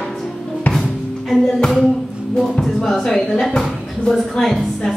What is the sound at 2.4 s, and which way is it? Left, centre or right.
A woman's voice, centre.